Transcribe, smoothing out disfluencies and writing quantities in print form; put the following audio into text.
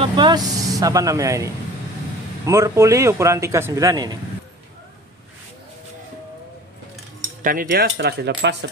Lepas apa namanya ini? Mur puli ukuran 39 ini. Dan ini dia setelah dilepas.